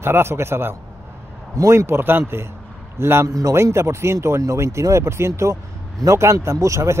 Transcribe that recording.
Tarazo que se ha dado. Muy importante, la 90% o el 99% no cantan muchas veces.